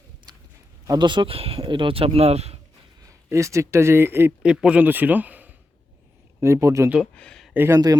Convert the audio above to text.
আর দর্শক, এটা হচ্ছে আপনার এই স্টিকটা যে এই পর্যন্ত ছিল, এই পর্যন্ত, এখান থেকে।